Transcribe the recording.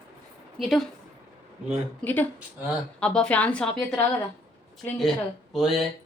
గిటు గిటు. అబ్బా, fan of చేస్తారా కదా, క్లీన్ చేస్తారా కదా. పోయే.